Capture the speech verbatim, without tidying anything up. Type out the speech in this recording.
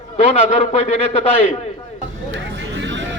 दोन हजार रुपये देण्यात येत आहे.